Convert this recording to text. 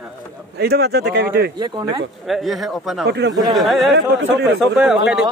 Ido baja dekai bidé. ये कौन है? ये है ओपनर।